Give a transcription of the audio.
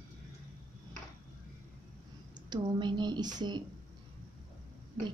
तो मैंने इसे।